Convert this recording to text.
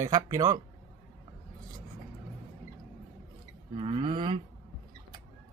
ครับพี่น้อง